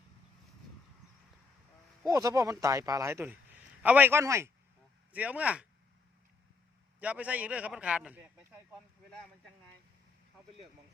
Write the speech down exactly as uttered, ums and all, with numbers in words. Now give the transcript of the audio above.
โอ้สะพอมันตายปลาไหลตัวนี้เอาไว้ก่อนห้วย เสียเมื่อ อย่าไปใส่อีกเลยครับมันขาดนั่น แบกไปใส่ก่อนเวลามันจังไง เอาไปเลือกหมอง